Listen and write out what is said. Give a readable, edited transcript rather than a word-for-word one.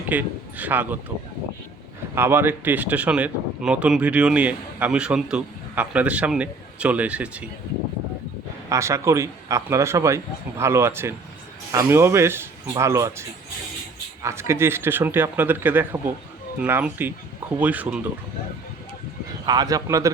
কে স্বাগত। আবার একটি স্টেশনের নতুন ভিডিও নিয়ে আমি সন্তু আপনাদের সামনে চলে এসেছি। আশা করি আপনারা সবাই ভালো আছেন, আমিও বেশ ভালো আছি। আজকে যে স্টেশনটি আপনাদেরকে দেখাবো নামটি খুবই সুন্দর। আজ আপনাদের।